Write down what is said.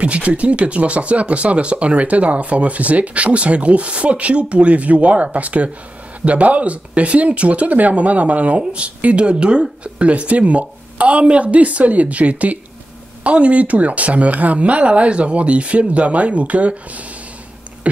PG-13 que tu vas sortir après ça en version unrated en format physique. Je trouve que c'est un gros fuck you pour les viewers parce que de base, le film, tu vois tous les meilleurs moments dans l'annonce, et de deux, le film m'a emmerdé solide. J'ai été ennuyé tout le long. Ça me rend mal à l'aise de voir des films de même où que